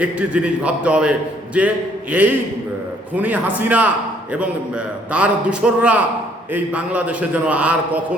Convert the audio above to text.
একটি জিনিস ভাবতে হবে যে এই খুনি হাসিনা এবং তার দূসররা এই বাংলাদেশে যেন আর কখনো।